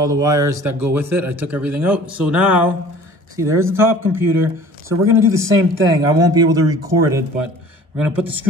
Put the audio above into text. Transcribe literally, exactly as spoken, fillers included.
All the wires that go with it, I took everything out. So now, see, there's the top computer. So we're gonna do the same thing. I won't be able to record it, but we're gonna put the screw.